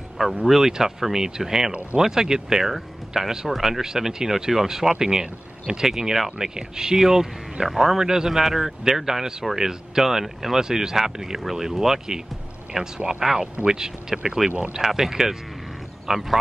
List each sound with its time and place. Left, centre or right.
0.5 s speech: centre